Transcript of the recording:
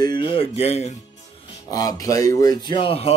Again. I play with your heart.